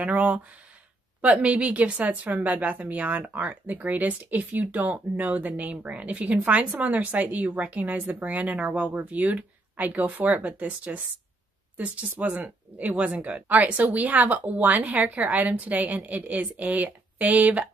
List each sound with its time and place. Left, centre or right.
0.0 s speech: right